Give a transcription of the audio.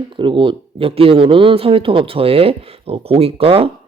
그리고 역기능으로는 사회통합 저해, 공익과